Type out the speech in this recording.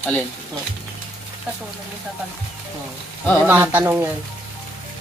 Alin? Katulong mo sa pag... Oo. May mga tanong yan.